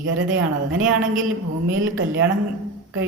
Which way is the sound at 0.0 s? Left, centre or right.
Right.